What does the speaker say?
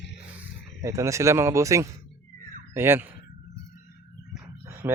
Ito na sila mga bossing. Ayan.